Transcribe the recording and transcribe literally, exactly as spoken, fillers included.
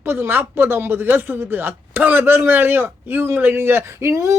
முப்பது நாற்பது ஐம்பது கேஸ் இருக்குது. அத்தனை பேர் மேலேயும் இவங்களை நீங்கள் இன்னும்.